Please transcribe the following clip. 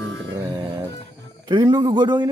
Keren. Kirim dong ke gua dong ini.